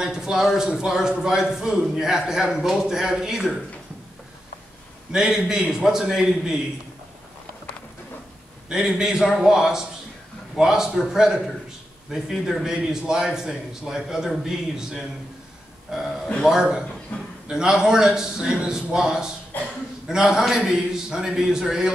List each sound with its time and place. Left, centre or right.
0.0 s a man's voice: centre
5.1 s a man's voice: centre
8.7 s a man's voice: centre
12.6 s a man's voice: centre
16.4 s a man's voice: centre
17.1 s a man's voice: left
17.5 s a man's voice: centre
19.5 s speech: left
20.1 s a man's voice: centre